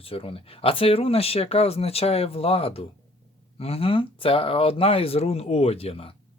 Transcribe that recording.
Руни. А це руна ще, яка означає владу. Угу. Це одна із рун Одіна.